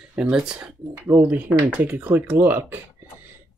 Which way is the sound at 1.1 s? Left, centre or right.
Right.